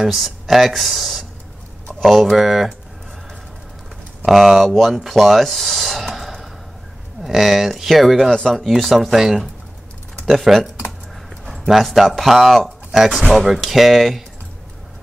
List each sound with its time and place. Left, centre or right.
0.0 s speech: centre
4.3 s speech: centre